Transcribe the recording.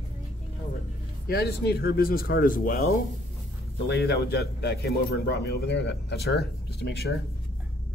All right. Yeah, I just need her business card as well. The lady that came over and brought me over there, that's her, just to make sure.